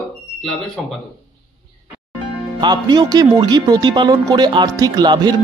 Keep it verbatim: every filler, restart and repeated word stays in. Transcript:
ক্লাবের সম্পাদক। আপনিও কি মুরগি প্রতিপালন করে আর্থিক লাভের?